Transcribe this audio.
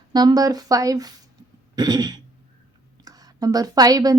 Number 5 ಬಂದು.